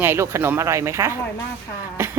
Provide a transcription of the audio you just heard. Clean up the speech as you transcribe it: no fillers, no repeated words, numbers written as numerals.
ไงลูกขนมอร่อยไหมคะ อร่อยมากค่ะ